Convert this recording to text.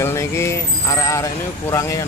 Niki arek-arek ini kurangi.